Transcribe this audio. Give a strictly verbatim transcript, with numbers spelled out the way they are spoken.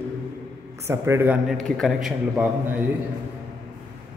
సపరేట్గా అన్నిటికీ కనెక్షన్లు బాగున్నాయి.